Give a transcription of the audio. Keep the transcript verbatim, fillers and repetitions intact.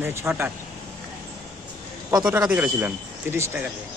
ছটা। কত টাকা দিয়ে কেটেছিলেন? তিরিশ টাকা দিয়ে।